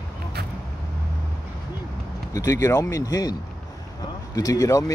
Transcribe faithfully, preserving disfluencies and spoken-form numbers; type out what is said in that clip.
Du tycker om min hund? Du tycker om min.